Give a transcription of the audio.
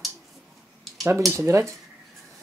Сейчас будем собирать.